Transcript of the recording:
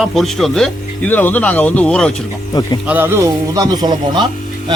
பொறிச்சிட்டு வந்து இதில் வந்து நாங்கள் வந்து ஊற வச்சுருக்கோம். ஓகே. அதாவது உதாரணம் சொல்ல போனால்